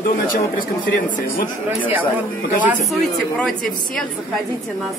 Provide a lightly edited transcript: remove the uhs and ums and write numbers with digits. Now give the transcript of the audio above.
До начала пресс-конференции. Вот, друзья, вот, голосуйте против всех, заходите на